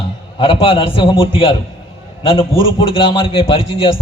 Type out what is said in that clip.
అడపా నరసింహమూర్తి గారు నన్ను బూరుగుపూడి గ్రామానికి నేను పరిచయం చేస్తాను.